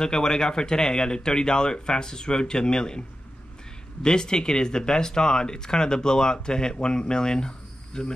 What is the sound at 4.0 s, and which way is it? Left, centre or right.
Speech, centre.